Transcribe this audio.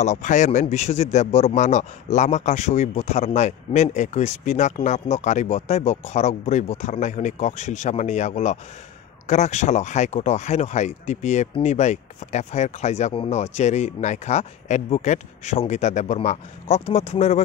Fireman Biswajit Debbarma no lama kasui butharnai main accused Pinak Nath no karibo teibo khorokbrwi butharnai hwnwi kok silsamani yagulo kwrak salo High Court o haino hai TPF ni bai FIR khlaijakno cherwi naikha Advocate Sangita Debbarma. Koktwma thumnai rok bai.